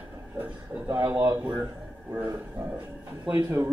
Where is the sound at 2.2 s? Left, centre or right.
Right.